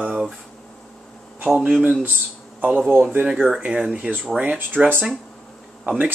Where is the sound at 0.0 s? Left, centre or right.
Centre.